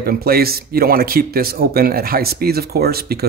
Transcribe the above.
In place. You don't want to keep this open at high speeds, of course, because